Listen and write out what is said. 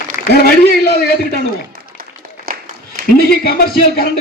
வேற வழியே இல்லாத ஏத்துக்கிட்டானுவோம். இன்னைக்கு கமர்ஷியல் கரண்ட்.